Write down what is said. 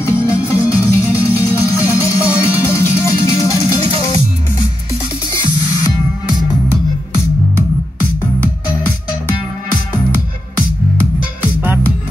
Chỉnh bát.